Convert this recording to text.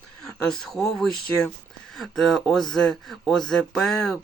Сховище та ОЗП.